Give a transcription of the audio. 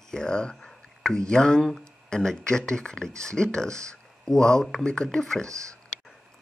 Yeah, to young, energetic legislators who are out to make a difference.